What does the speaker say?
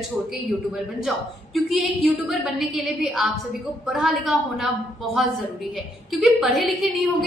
छोड़ के यूट्यूबर बन जाओ, क्योंकि एक यूट्यूबर बनने के लिए भी आप सभी को पढ़ा लिखा होना बहुत जरूरी है, क्योंकि पढ़े लिखे नहीं होंगे।